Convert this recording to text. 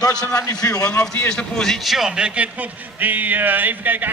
Deutschland an die Führung auf die erste Position. Der geht gut. Die, even kijken.